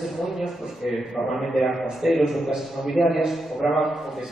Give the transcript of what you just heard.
Muiños, pois que normalmente eran mosteiros ou casas nobiliarias, cobraban o que.